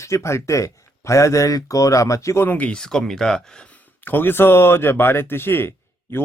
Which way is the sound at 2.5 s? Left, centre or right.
Centre.